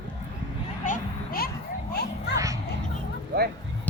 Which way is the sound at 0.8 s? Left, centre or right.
Left.